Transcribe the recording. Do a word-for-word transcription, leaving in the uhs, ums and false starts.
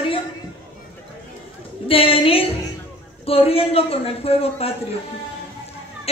De venir corriendo con el fuego patrio.